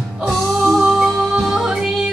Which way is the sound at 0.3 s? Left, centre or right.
Centre.